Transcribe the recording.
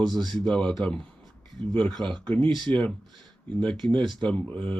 Засідала там в верхах комісія, і на кінець там.